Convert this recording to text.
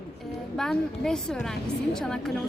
Ben BESYO öğrencisiyim. Çanakkale.